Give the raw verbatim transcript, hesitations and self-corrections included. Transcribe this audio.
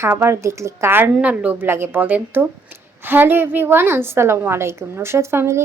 খাবার দেখলে কার না লোভ লাগে বলেন তো? হ্যালো এভরিওয়ান, আসসালামু আলাইকুম। নুসরাত ফ্যামিলি।